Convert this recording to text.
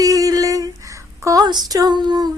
দিলে কষ্ট।